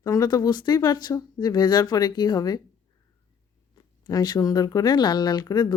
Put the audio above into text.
তোমরা তো বুঝতেই পারছো যে ভেজার পরে কি হবে। আমি সুন্দর করে লাল লাল করে।